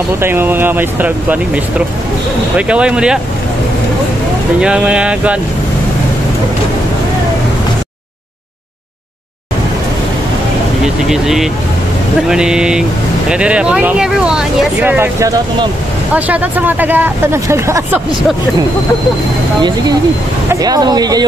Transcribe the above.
Abutay mga maestro kuan ni maestro. Kaway kaway mo diya. Inyo ang mga kuan. Sige, sige, sige. Good morning. Taga dire Good morning, everyone. Yes, sir. Sige, ma'am, shout out mo, ma'am. Oh, shout out sa mga taga Assumption. Sige, sige, sige. Kaya ano mga kayo.